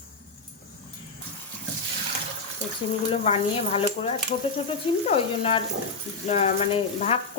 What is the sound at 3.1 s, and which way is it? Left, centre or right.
Speech, left.